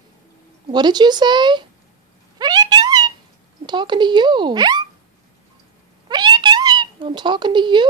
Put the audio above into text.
What did you say? What are you doing? I'm talking to you. What are you doing? I'm talking to you.